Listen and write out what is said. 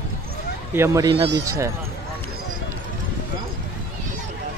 यह मरीना बीच है।